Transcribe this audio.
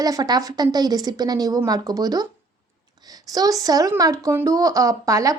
ಫಟಾಫಟ್ ಅಂತ ಈ ರೆಸಿಪಿನ ನೀವು ಮಾಡ್ಕೋಬೋದು. ಸೊ ಸರ್ವ್ ಮಾಡಿಕೊಂಡು ಪಾಲಕ್.